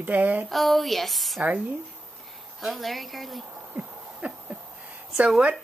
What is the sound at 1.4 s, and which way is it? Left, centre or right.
Speech, right.